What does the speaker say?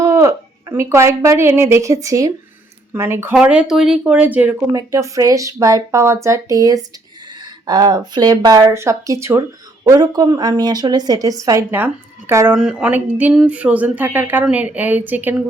আমি কয়েকবারই এনে দেখেছি, মানে ঘরে তৈরি করে যেরকম একটা ফ্রেশ ভাইব পাওয়া যায়, টেস্ট, ফ্লেভার সব কিছুর, ওরকম আমি আসলে স্যাটিসফাইড না। কারণ অনেক দিন ফ্রোজেন থাকার কারণে এই চিকেনগুলো।